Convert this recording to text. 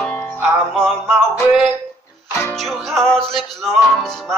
I'm on my way. Your house lives long as my.